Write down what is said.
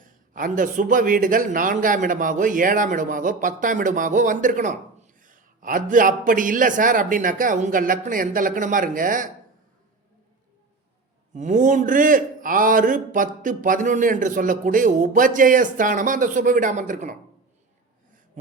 அந்த சுப வீடுகள் 4ஆம் இடமாகவோ 7ஆம் இடமாகவோ 10ஆம் இடமாகவோ வந்திருக்கணும். அது அப்படி இல்லை சார் அப்படின்னாக்கா உங்கள் லக்னம் எந்த லக்னமாக இருங்க, 3, 6, 10, 11 என்று சொல்லக்கூடிய உபஜயஸ்தானமாக அந்த சுப வீடு அமர்ந்திருக்கணும்.